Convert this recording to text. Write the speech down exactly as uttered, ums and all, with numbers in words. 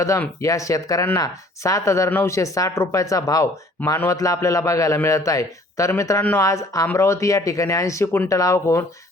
कदम या शेतकऱ्यांना सात हजार नऊशे साठ रुपयाचा भाव मानवतला आपल्याला बघायला मिळत आहे. तर मित्रांनो, आज अमरावती या ठिकाणी ऐंशी क्विंटल आवक होऊन.